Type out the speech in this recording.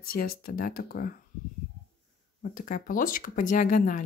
Тесто, да, такое. Вот такая полосочка по диагонали.